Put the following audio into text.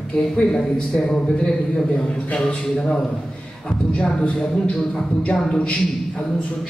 Che è quella che Stefano Petrelli e io abbiamo portato a Civitanova, appoggiandoci ad un soggetto.